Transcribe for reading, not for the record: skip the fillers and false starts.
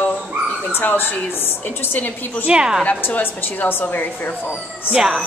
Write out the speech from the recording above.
You can tell she's interested in people. She can get up to us, but she's also very fearful. So. Yeah.